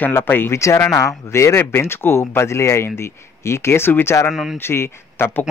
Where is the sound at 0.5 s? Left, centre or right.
Left.